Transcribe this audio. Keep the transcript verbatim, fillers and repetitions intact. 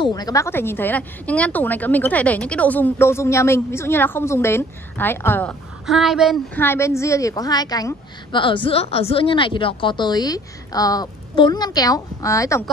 Tủ này các bác có thể nhìn thấy này, những ngăn tủ này mình có thể để những cái đồ dùng đồ dùng nhà mình, ví dụ như là không dùng đến. Đấy, ở hai bên hai bên ria thì có hai cánh, và ở giữa ở giữa như này thì nó có tới bốn uh, ngăn kéo. Đấy, tổng cộng.